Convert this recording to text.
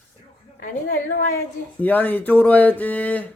아린아 일로 와야지. 이하린 이쪽으로 와야지.